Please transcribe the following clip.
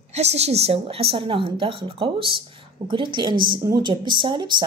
هسه شو نسوي؟ حصرناهن داخل قوس، وقلت لي ان موجب بالسالب.